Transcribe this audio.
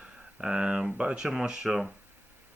Бачимо, що